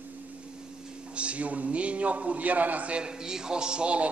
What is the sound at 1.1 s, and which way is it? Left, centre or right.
A man's voice, right.